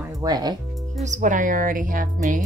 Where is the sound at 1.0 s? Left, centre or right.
Right.